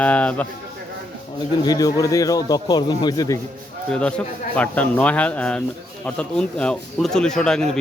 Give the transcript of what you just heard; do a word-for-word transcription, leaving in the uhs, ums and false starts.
বাহ, অনেকদিন ভিডিও করে দেখি এটা দক্ষ অর্জন হয়েছে দেখি। প্রিয় দর্শক, পাটটা নয় হাজার অর্থাৎ উনচল্লিশশো টাকা কিন্তু।